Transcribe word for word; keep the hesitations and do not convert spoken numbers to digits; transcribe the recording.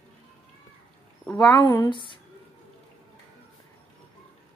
Wounds.